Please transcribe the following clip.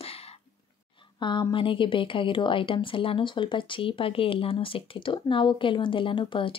ಮನೆಗೆ ಬೇಕಾಗಿರೋ ಐಟಮ್ಸ್ ಎಲ್ಲನೂ ಸ್ವಲ್ಪ ಚೀಪಾಗಿ ಎಲ್ಲನೂ ಸಿಗ್ತಿತ್ತು. ನಾವು ಕೆಲವೊಂದೆಲ್ಲನೂ ಪರ್ಚೇಸ್.